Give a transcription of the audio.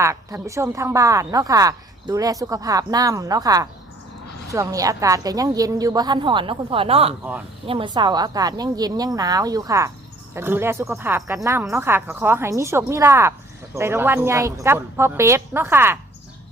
ากท่านผู้ชมทางบ้านเนาะค่ะ ดูแลสุขภาพน้ำเนาะค่ะ ช่วงนี้อากาศก็ยังเย็นอยู่บ่ทันร้อนเนาะคุณพ่อเนาะ ฮ้อน ยามมื้อเช้าอากาศยังเย็นยังหนาวอยู่ค่ะก็ดูแลสุขภาพกันน้ำเนาะค่ะก็ขอให้มีโชคมีลาภได้รางวัลใหญ่กับพ่อเป็ดเนาะค่ะ